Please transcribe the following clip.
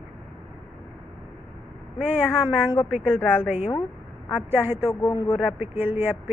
मैं यहाँ mango pickle डाल रही हूँ, आप चाहे तो गोंगुरा पिकल या